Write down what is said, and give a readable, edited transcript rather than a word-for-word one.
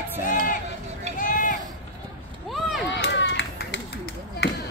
Center.